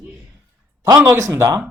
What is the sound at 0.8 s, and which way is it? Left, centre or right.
Speech, right.